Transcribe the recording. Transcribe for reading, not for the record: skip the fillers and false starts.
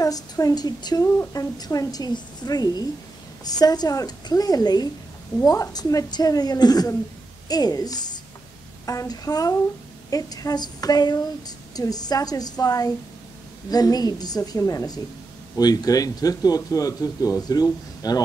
22 and 23 set out clearly what materialism is and how it has failed to satisfy the needs of humanity. Og í grein 22 og 23 er.